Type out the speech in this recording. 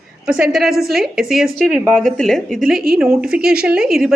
അപ്പോൾ cent തെരേസസിലെ SC/ST വിഭാഗത്തിൽ ഇതിൽ ഈ നോട്ടിഫിക്കേഷനിൽ